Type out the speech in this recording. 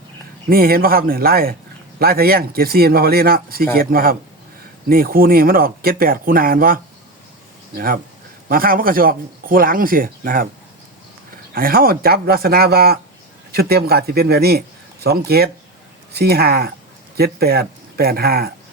นี่เห็นป่ะครับเนี่ยไล่ทะแยง74เห็นป่ะพอลี่เนาะ47มาครับ นี่คู่นี่มันออก78คู่นานวะ นะครับบางครั้งมันก็จะออกคู่หลังสินะครับ ให้เฮาจับลักษณะว่า ชุดเต็มก็อาจจะเป็นแบบนี้27 45 78 85